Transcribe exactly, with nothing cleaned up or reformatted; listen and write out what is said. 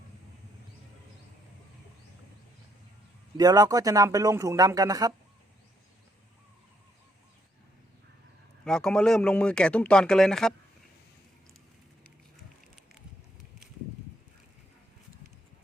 เดี๋ยวเราก็จะนำไปลงถุงดำกันนะครับ เราก็มาเริ่มลงมือแกะตุ้มตอนกันเลยนะครับ